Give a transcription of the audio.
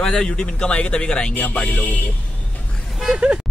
YouTube income आएगी तभी कराएंगे हम पार्टी लोगों को।